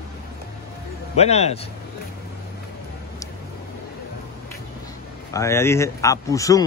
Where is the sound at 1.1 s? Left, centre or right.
Left.